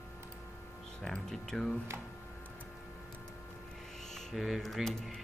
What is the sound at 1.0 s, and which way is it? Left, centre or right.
Speech, centre.